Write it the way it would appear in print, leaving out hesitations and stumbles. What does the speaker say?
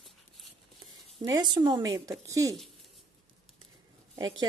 Neste momento aqui, é que